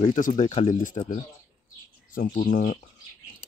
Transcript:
इथं सुद्धा एक खाल्लेलं दिसतं आपल्याला संपूर्ण.